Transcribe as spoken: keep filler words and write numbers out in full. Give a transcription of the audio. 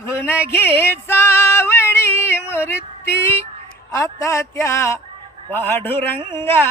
बघून घे सावळी मूर्ती आता त्या पांडुरंगा.